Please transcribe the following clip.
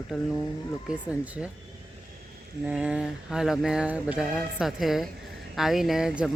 હોટલનું location છે ને હાલ અમે બધા સાથે આવીને.